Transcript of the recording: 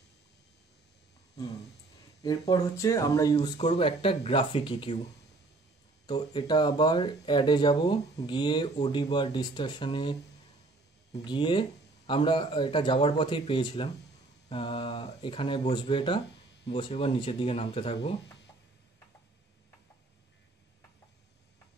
এরপর হচ্ছে আমরা ইউজ করব একটা গ্রাফিক ইকিউ। তো এটা আবার অ্যাডে যাব, গিয়ে ওডি বা ডিস্টরশনে গিয়ে আমরা এটা যাওয়ার পথেই পেয়েছিলাম, এখানে বসবে এটা, বসে এবার নিচের দিকে নামতে থাকবো।